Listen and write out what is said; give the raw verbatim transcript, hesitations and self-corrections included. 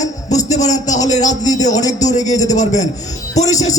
বুঝতে পারেন, তাহলে রাজনীতিতে অনেক দূর এগিয়ে যেতে পারবেন। পরিশেষে।